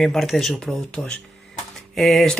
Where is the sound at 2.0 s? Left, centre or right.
Centre.